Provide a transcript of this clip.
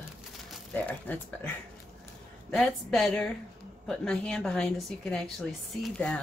There, that's better. That's better. Put my hand behind it so you can actually see them.